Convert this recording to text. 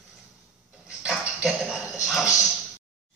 We've got to get them out of this house.